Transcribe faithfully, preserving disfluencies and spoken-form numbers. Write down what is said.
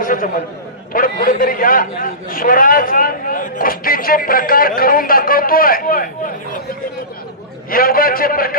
कसं जमल? थोडं पुढे तरी घ्या. स्वराज कुस्तीचे प्रकार करून दाखवतोय, योगाचे प्रकार.